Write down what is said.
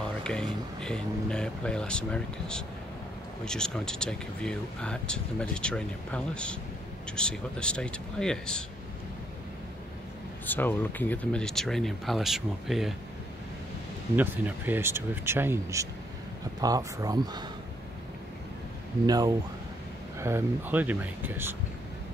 Are again in Playa Las Americas. We're just going to take a view at the Mediterranean Palace to see what the state of play is. So, looking at the Mediterranean Palace from up here, nothing appears to have changed apart from no holidaymakers.